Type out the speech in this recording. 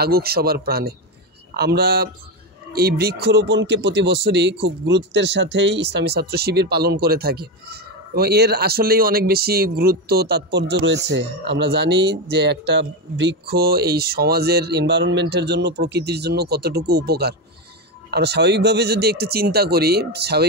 লাগুক সবার প্রাণে। আমরা এই বৃক্ষরোপণকে প্রতি বছরই খুব গুরুত্বের সাথেই ইসলামী ছাত্র শিবির পালন করে থাকে এবং এর আসলেই অনেক বেশি গুরুত্ব তাৎপর্য রয়েছে। আমরা জানি যে একটা বৃক্ষ এই সমাজের এনভায়রনমেন্টের জন্য, প্রকৃতির জন্য কতটুকু উপকার। আমরা স্বাভাবিকভাবে যদি একটু চিন্তা করি, স্বাভাবিক।